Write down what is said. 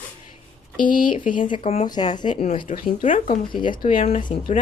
Y fíjense cómo se hace nuestro cinturón, como si ya estuviera una cintura.